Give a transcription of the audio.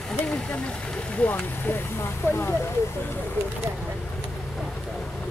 I think we've done this once. We went to Market Harborough.